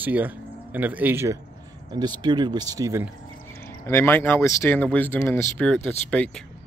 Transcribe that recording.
And of Asia, and disputed with Stephen. And they might not withstand the wisdom and the spirit that spake.